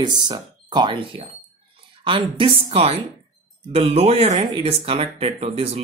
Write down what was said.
This coil here, and this coil, the lower end, it is connected to this.